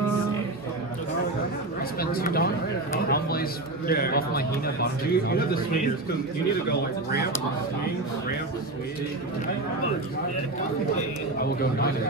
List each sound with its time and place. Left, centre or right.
2.0 s a sound: left
6.7 s a man's voice: left
11.3 s a man's voice: left